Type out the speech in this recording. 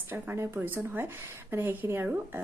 কাৰণে প্ৰয়োজন হয়, মানে সেইখিনি আৰু।